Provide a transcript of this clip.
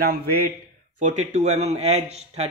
Gram weight, 42 mm edge,